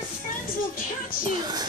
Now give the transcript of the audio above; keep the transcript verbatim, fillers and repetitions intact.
Friends will catch you.